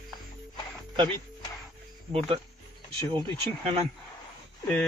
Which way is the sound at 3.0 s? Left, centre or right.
Centre.